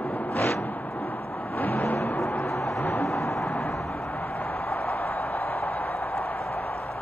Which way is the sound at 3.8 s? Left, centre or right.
Left.